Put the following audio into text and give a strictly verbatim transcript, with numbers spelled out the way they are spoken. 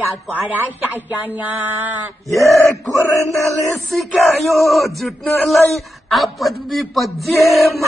कडा शासन। ए कोरोनाले सिकायो जुट्नलाई आपद विपद जेमा।